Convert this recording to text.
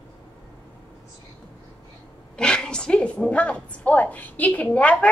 She is nuts, boy. You could never.